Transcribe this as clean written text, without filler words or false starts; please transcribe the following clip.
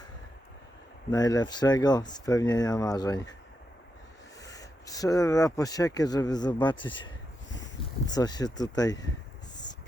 Najlepszego spełnienia marzeń. Przyszedłem na pasiekę, żeby zobaczyć, co się tutaj.